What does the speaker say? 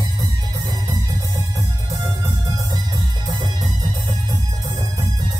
(no speech)